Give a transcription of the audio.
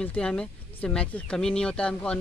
मिलते हैं हमें, जिससे मैच कमी नहीं होता है हमको।